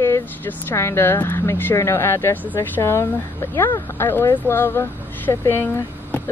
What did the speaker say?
Just trying to make sure no addresses are shown. But yeah, I always love shipping.